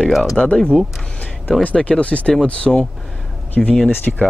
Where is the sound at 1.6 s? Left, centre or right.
Left.